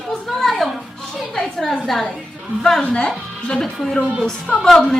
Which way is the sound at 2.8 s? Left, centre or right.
Left.